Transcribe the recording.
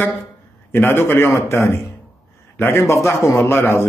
ينادوك اليوم الثاني. لكن بفضحكم والله العظيم.